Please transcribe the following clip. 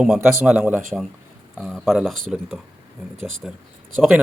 Mount. Kaso nga lang wala siyang parallax tulad nito. Yung adjuster. So okay na.